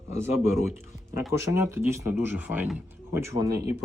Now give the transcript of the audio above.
заберуть. А кошенята дійсно дуже файні. Хоч вони і